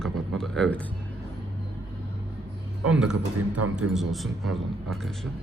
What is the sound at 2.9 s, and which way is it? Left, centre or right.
A man's voice, centre.